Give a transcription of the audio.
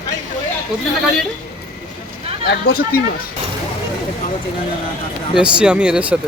কতদিনের গাড়ি এটা? 1 বছর 3 মাস। এসছি আমি এদের সাথে।